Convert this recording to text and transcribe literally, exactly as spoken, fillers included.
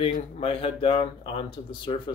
My head down onto the surface.